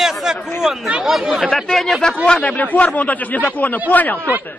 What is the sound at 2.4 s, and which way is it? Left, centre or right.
Speech, left.